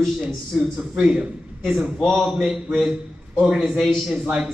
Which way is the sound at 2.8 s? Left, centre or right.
Centre.